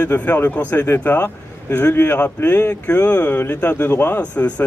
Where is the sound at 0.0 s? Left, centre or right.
Left.